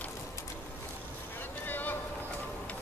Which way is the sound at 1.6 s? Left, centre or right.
Left.